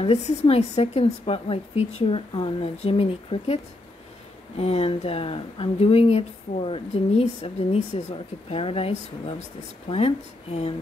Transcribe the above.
This is my second spotlight feature on Jiminy Cricket, and I'm doing it for Denise of Denise's Orchid Paradise, who loves this plant, and